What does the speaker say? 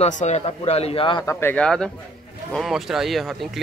Sandra já tá por ali já tá pegada. Vamos mostrar aí, já tem cliente.